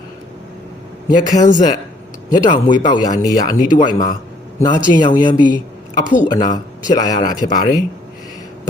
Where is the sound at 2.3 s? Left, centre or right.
Centre.